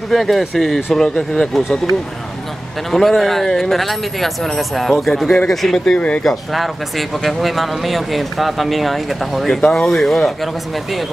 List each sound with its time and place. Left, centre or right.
0.1 s speech: centre
2.9 s speech: centre
5.9 s speech: left
6.2 s speech: centre